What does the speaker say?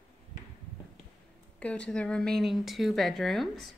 Go to the remaining two bedrooms.